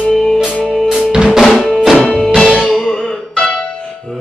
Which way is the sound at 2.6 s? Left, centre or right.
Centre.